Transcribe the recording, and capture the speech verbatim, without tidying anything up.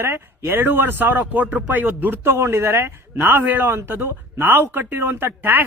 ಎರಡೂವರೆ ಸಾವಿರ ಕೋಟಿ ರೂಪಾಯಿ ಇವತ್ತು ದುಡ್ಡು ತಗೊಂಡಿದ್ದಾರೆ. ನಾವು ಹೇಳೋ ಅಂಥದ್ದು, ನಾವು ಕಟ್ಟಿರುವಂತ ಟ್ಯಾಕ್ಸ್.